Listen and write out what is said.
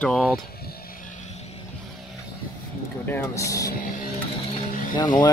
Installed. Go down the